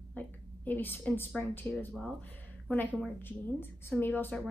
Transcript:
Like maybe in spring too as well, when I can wear jeans. So maybe I'll start wearing